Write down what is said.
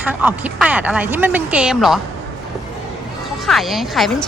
ทางออกที่ 8 อะไรที่มันเป็นเกมเหรอ เขาขายยังไงขายเป็น